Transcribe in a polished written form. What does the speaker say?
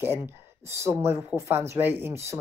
Getting some Liverpool fans rate him, some